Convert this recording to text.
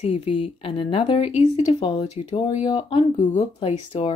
TV and another easy to follow tutorial on Google Play Store.